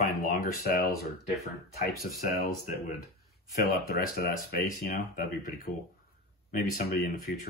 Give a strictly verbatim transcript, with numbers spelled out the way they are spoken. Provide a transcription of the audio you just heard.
Find longer cells or different types of cells that would fill up the rest of that space, you know, that'd be pretty cool. Maybe somebody in the future.